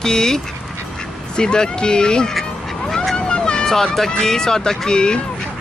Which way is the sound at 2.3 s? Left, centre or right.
Centre.